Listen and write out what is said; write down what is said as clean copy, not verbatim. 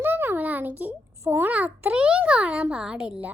നമ്മളാണെങ്കിൽ ഫോൺ അത്രയും കാണാൻ പാടില്ല.